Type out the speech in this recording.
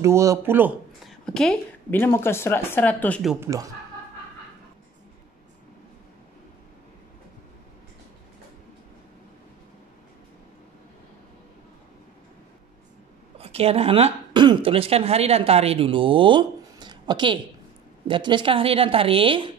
Okey, bila muka surat 120. Okey anak-anak, tuliskan hari dan tarikh dulu. Okey, dah tuliskan hari dan tarikh.